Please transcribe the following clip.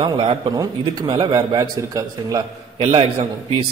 உங்களை ஆட் பண்ணுவோம். இதுக்கு மேலே வேறு பேட்ச் இருக்காது, சரிங்களா? எல்லா எக்ஸாமுக்கும்.